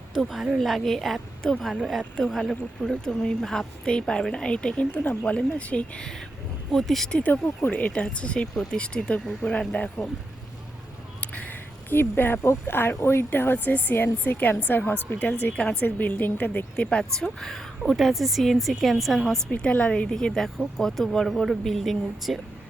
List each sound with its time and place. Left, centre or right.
0.1 s a woman's voice: centre; by 6.1 s left
6.7 s a woman's voice: centre
7.1 s speech: left
11.2 s speech: left
16.7 s a woman's voice: centre
19.5 s a woman's voice: centre